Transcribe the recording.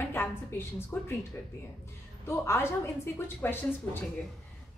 Cancer patients को treat करती हैं। तो आज हम इनसे कुछ क्वेश्चंस पूछेंगे।